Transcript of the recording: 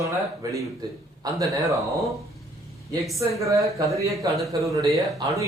வெளிவிட்டு அந்த நேரம் எக்ஸ்ங்கிற கதிரியக்க அணுக்கருவினுடைய அணு.